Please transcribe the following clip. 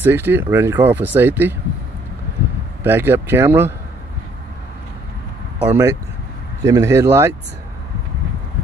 60 around your car for safety. Backup camera, automatic dimming headlights.